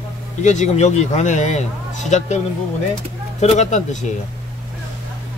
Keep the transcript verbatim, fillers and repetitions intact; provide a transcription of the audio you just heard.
이게 지금 여기 관에 시작되는 부분에 들어갔다는 뜻이에요.